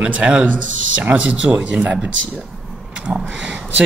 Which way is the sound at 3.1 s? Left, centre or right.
Right.